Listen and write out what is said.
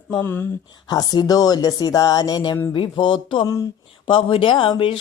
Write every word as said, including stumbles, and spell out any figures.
ഹസിതോ ലസിതാനനം വിഭോ ത്വം പപുരാവിഷ്.